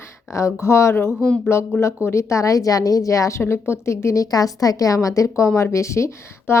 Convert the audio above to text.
ঘর হোম ব্লগগুলো করি তারাই জানি যে আসলে প্রত্যেক দিনই কাজ থাকে আমাদের কম আর বেশি। তো।